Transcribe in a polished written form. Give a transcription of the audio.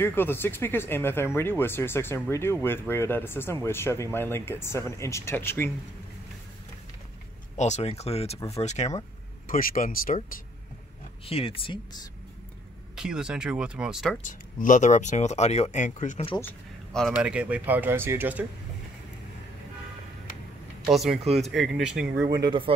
Vehicle with 6 speakers, AM/FM radio with Sirius XM radio with radio data system with Chevy MyLink 7-inch touchscreen. Also includes reverse camera, push button start, heated seats, keyless entry with remote start, leather wrapped with audio and cruise controls, automatic gateway power drive seat adjuster. Also includes air conditioning, rear window defrost.